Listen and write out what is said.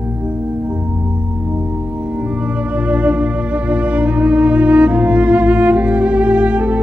(no speech)